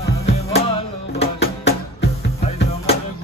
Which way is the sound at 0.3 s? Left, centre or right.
Left.